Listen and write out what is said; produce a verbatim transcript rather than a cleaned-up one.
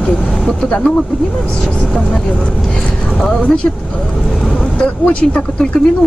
Вот туда. Но мы поднимаемся сейчас и там налево. Значит, очень так вот только минуту.